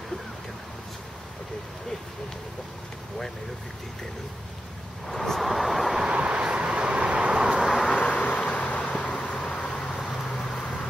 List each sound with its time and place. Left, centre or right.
5.0 s vehicle: centre
6.0 s vehicle: right
8.0 s vehicle: left
9.1 s a sound: left
9.9 s vehicle: centre